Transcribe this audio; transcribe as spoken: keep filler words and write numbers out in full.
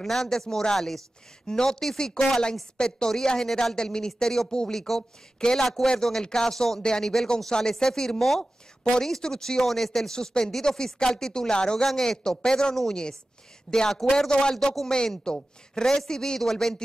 Hernández Morales notificó a la Inspectoría General del Ministerio Público que el acuerdo en el caso de Anibel González se firmó por instrucciones del suspendido fiscal titular, oigan esto, Pedro Núñez. De acuerdo al documento recibido el veintidós